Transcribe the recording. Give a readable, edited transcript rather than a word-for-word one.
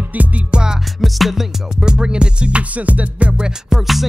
D-D-Y, Mr. Lingo. Been bringing it to you since that very first single.